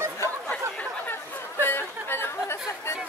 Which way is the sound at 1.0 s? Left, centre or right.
Left.